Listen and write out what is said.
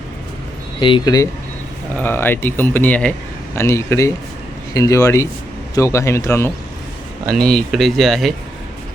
हे इकडे IT company आहे आणि इकडे हिंजेवाडी चौक आहे मित्रांनो. आणि इकडे जे आहे.